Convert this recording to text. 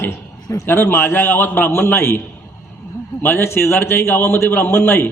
आहे, कारण माझ्या गावात ब्राह्मण नाही, माझ्या शेजारच्याही गावामध्ये ब्राह्मण नाही.